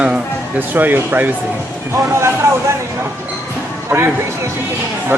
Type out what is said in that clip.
Destroy your privacy. Oh no, that's what I was letting you know. But I appreciate you keeping it.